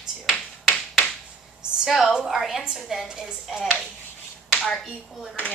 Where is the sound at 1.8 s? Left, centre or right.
Centre.